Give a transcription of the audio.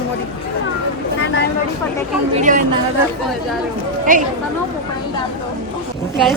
And I am ready for taking video in another phone. Hey guys.